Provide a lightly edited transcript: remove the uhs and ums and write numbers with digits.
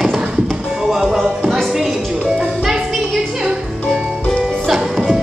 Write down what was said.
Oh, well, nice meeting you, Julie. Nice meeting you, too. So.